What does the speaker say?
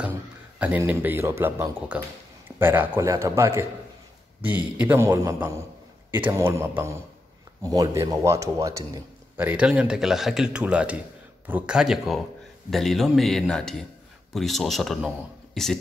Kaŋ, aniŋ niŋ n be Europe la bankoo kaŋ. Bayiri a koleyaata baake. Bii, i be moolu ma baŋ, i te moolu ma baŋ, moolu be i ma waati wo waatindiŋ. Bari ite le ɲanta ke la hakkili tuulaa ti, puru ka a je ko daliiloo meŋ ye i naati, puru i si wo soto noo, i si.